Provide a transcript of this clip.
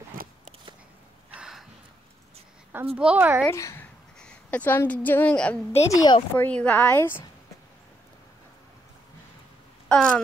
I'm bored. That's why I'm doing a video for you guys.